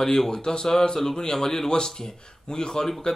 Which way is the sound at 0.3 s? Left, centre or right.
Left.